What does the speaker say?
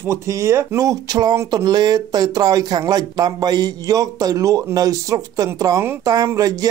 ្មោះធានោះឆ្លងទន្លេទៅត្រើយខាងលិច ដើម្បីយកទៅលក់នៅស្រុកស្ទឹងត្រង់តាមរយៈ។